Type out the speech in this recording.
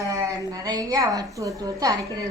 நிறையா வறுத்து வறுத்து வறுத்து அரைக்கிறது.